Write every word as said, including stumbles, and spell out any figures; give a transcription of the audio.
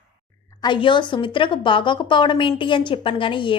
అయ్యో సుమిత్రకు బాగోకపోవడం ఏంటి అని చెప్పాను కానీ.